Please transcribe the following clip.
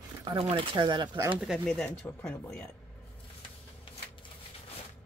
I don't want to tear that up because I don't think I've made that into a printable yet.